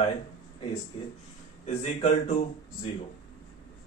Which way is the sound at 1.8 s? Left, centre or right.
Left.